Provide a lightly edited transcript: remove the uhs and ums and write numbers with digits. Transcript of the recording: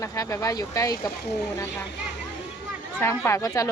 นะคะ แบบว่าอยู่ใกล้กับภูนะคะ ช้างป่าก็จะ